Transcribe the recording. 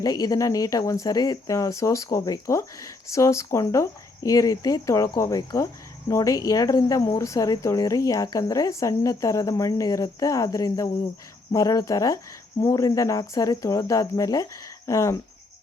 ಇದನ್ನು ನೀಟಾಗಿ ಒಂದು ಸರಿ ಸೋಸ್ಕೋಬೇಕು. ಸೋಸ್ಕೊಂಡು ಈ ರೀತಿ ತೊಳ್ಕೊಬೇಕು. ನೋಡಿ, 2ರಿಂದ 3 ಸಾರಿ ತೊಳೀರಿ, ಯಾಕಂದರೆ ಸಣ್ಣ ಥರದ ಮಣ್ಣು ಇರುತ್ತೆ, ಆದ್ದರಿಂದ ಮರಳು ಥರ. 3ರಿಂದ 4 ಸಾರಿ ತೊಳೆದಾದ್ಮೇಲೆ.